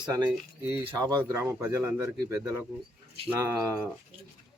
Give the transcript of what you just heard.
అని ఈ షాబాద్ గ్రామ ప్రజలందరికీ, పెద్దలకు నా.